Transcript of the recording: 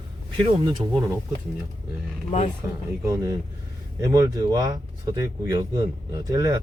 필요 없는 정보는 없거든요. 예, 그러니까 이거는 애멀드와 서대구역은 뗄래야.